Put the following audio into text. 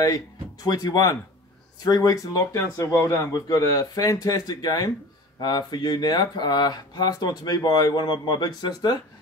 Day 21. 3 weeks in lockdown, so well done. We've got a fantastic game for you now, passed on to me by one of my big sister.